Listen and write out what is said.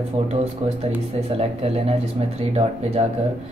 Photos को इस तरीके से सेलेक्ट कर लेना है, जिसमें 3 डॉट पे जाकर।